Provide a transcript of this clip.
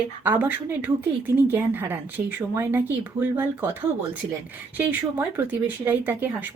আবাসনে ঢুকেই তিনি জ্ঞান হারান। সেই সময় নাকি ভুলভাল কথাও বলছিলেন। সেই সময় প্রতিবেশীরাই তাকে হাসপাতালে।